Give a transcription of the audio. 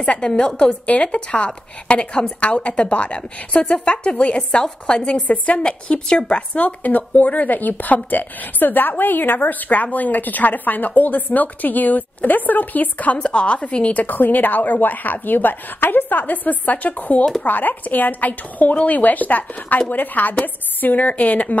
Is that the milk goes in at the top and it comes out at the bottom. So it's effectively a self-cleansing system that keeps your breast milk in the order that you pumped it. So that way you're never scrambling to try to find the oldest milk to use. This little piece comes off if you need to clean it out or what have you, but I just thought this was such a cool product and I totally wish that I would have had this sooner in